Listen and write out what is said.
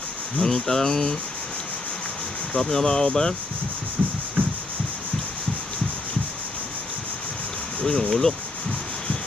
Anong tarang sarap niya, mga kababayan? Uy, yung ulo.